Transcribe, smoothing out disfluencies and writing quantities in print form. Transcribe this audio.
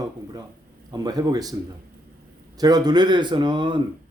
공부를 한번 해보겠습니다. 제가 눈에 대해서는